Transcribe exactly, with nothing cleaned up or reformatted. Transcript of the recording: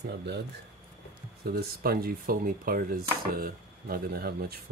Not bad. So this spongy foamy part is uh, not gonna have much